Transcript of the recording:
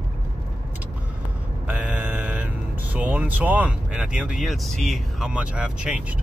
And so on and so on. And at the end of the year, let's see how much I have changed.